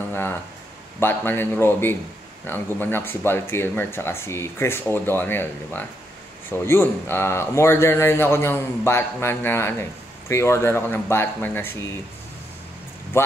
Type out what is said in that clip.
Batman and Robin na ang gumanap si Val Kilmer tsaka si Chris O'Donnell, di ba? So yun, umorder na rin ako ng Batman na ano eh, pre-order ako ng Batman na si